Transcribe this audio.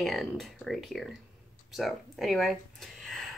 right here. So anyway,